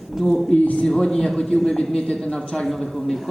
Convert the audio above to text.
Ну і сьогодні я хотів би відмітити навчально-виховний.